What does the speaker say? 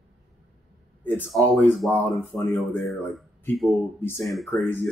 It's always wild and funny over there. Like, people be saying the craziest